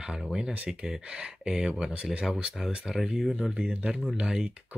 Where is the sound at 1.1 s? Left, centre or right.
Right.